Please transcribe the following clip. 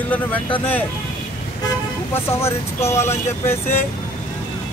బిల్లును వెంటనే ఉపసంహరించుకోవాలని చెప్పేసి.